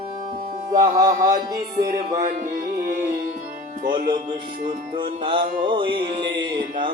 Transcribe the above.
যাহা হাদিসের বাণী, কলব শুদ্ধ না হইলে।